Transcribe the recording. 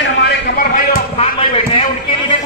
हमारे कमर भाई और अफान भाई बैठे हैं, उनके लिए।